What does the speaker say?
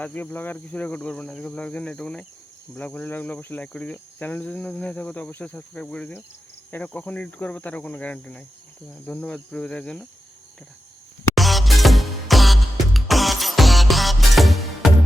আজকে ব্লগ আর কিছু রেকর্ড করবো না, আজকে ব্লগ জন্য এটুকু নাই। ব্লগ ভালো লাগলে অবশ্যই লাইক করে দিও, চ্যানেল যদি নতুন হয়ে থাকো তো অবশ্যই সাবস্ক্রাইব করে দিও। এটা কখন এডিট করবো তারও কোনো গ্যারান্টি নাই। তো ধন্যবাদ প্রিয় জন্য, টাটা।